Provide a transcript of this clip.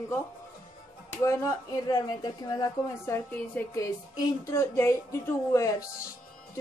Bueno, y realmente aquí vamos a comenzar, que dice que es intro de youtubers.